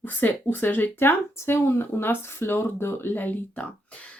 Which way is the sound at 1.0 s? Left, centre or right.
Left.